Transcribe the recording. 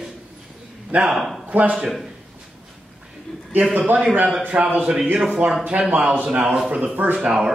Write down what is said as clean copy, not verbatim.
Now, question. If the bunny rabbit travels at a uniform 10 miles an hour for the first hour,